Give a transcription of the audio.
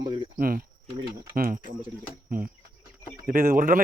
50 இருக்குது. ம். மீடியம். ம். 50 செடி. ம். இப்போ இது ஒரு ட்ரம்.